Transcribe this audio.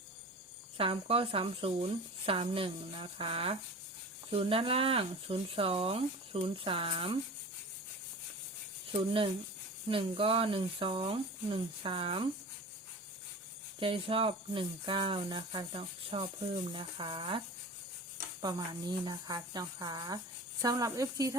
3ก็30 31นะคะ0ด้านล่าง02 03 01 1ก็12 13ใจชอบ19นะคะชอบเพิ่มนะคะ ประมาณนี้นะคะน้องคะสำหรับ FC